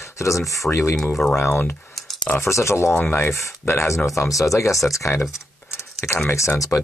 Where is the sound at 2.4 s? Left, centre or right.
Left.